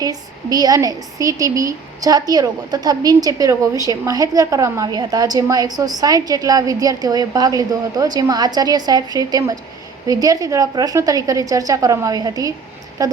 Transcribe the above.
બી અને સીટીબી, જાતીય રોગો તથા બિનચેપી રોગો વિશે માહિતગાર કરવામાં આવ્યા હતા, જેમાં 160 જેટલા વિદ્યાર્થીઓએ ભાગ લીધો હતો, જેમાં આચાર્ય સાહેબ શ્રી તેમજ વિદ્યાર્થી દ્વારા પ્રશ્નોત્તરી કરી ચર્ચા કરવામાં આવી હતી. તદ.